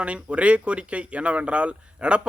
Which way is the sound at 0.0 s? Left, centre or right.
Right.